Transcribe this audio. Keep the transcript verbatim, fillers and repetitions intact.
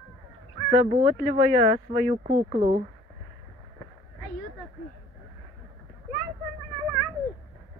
Заботливая свою куклу. Aiuto qui. Lei sono la Lali.